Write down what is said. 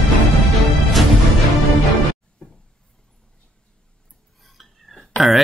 All right.